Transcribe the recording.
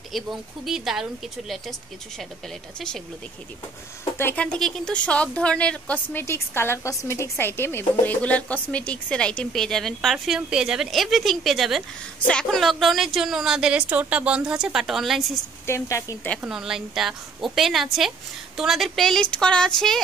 এবং খুবই দারুণ কিছু লেটেস্ট কিছু শ্যাডো প্যালেট আছে, সেগুলো দেখিয়ে দিব। তো এখান থেকে কিন্তু সব ধরনের cosmetics, colour cosmetics item এবং রেগুলার কসমেটিক্সের আইটেম পেয়ে যাবেন, পারফিউম পেয়ে যাবেন, এভরিথিং পেয়ে যাবেন। সো এখন লকডাউনের জন্য ওনাদের স্টোরটা বন্ধ আছে, বাট অনলাইন সিস্টেমটা কিন্তু এখন অনলাইনটা ওপেন আছে। তো ওনাদের প্লেলিস্ট করা আছে।